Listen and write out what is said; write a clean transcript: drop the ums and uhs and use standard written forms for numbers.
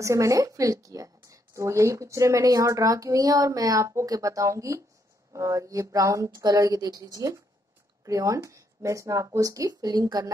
से मैंने फिल किया है। तो यही पिक्चरें मैंने यहाँ ड्रा की हुई हैं और मैं आपको क्या बताऊंगी। और ये ब्राउन कलर ये देख लीजिए क्रेयॉन, मैं इसमें आपको इसकी फिलिंग करना।